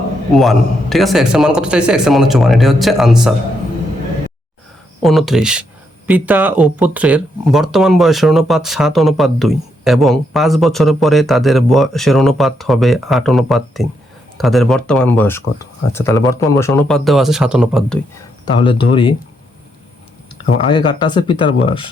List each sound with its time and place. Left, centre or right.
0.3 s speech: centre
5.0 s speech: centre
18.5 s speech: centre
20.4 s speech: centre